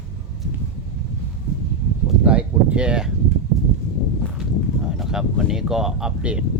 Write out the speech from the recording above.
กดไลค์กดแชร์ นะครับ วันนี้ก็อัปเดต